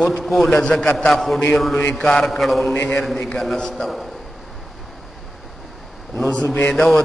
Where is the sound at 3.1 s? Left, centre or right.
Centre.